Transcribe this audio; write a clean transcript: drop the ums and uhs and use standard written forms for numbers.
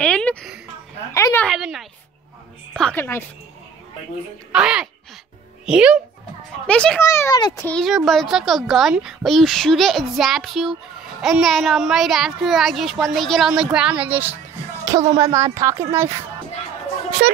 And I have a knife. Pocket knife. Alright. You? Basically, I got a taser, but it's like a gun. But you shoot it, it zaps you. And then right after, when they get on the ground, I just kill them with my pocket knife. So.